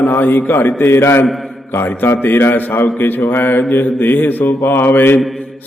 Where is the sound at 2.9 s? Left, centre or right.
Left.